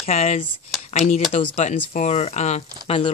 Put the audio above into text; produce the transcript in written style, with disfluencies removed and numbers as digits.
because I needed those buttons for my little